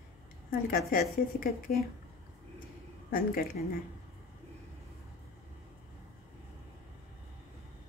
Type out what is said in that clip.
हल्का सा ऐसे ऐसे करके बंद कर लेना है।